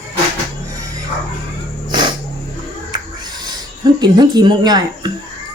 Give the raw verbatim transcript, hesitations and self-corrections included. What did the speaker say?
ทั้งกินทั้งขี้มุกย่อย